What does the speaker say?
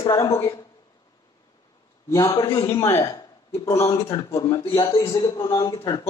प्रारंभ हो गया। यहां पर जो हिम आया है ये प्रोनाउन की थर्ड फॉर्म है, तो या तो इस जगह प्रोनाउन की थर्ड।